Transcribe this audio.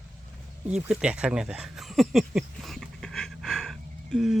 ยิบคือแตกข้างเนี่ยแต่